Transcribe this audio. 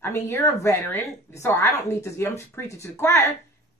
I mean, you're a veteran, so I don't need to, I'm preaching to the choir.